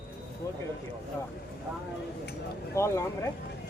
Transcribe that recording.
Okay okay. Call नाम रे।